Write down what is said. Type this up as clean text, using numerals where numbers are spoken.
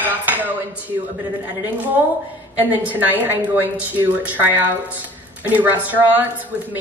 About to go into a bit of an editing hole, and then tonight I'm going to try out a new restaurant with